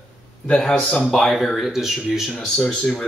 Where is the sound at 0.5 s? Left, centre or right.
Centre.